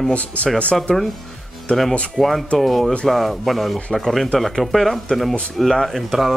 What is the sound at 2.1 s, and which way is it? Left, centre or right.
Speech, centre.